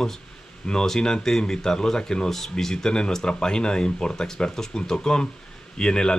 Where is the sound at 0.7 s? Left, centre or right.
Centre.